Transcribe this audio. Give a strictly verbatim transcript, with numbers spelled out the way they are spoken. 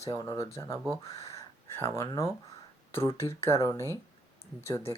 অনুরোধ জানাবো, সামান্য ত্রুটির কারণে যদি।